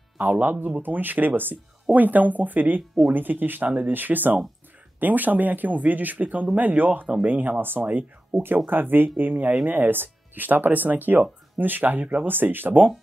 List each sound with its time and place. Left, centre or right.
0.2 s speech: right
8.6 s speech: right
12.3 s speech: right